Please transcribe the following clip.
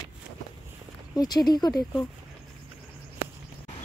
ये चिड़ी को देखो।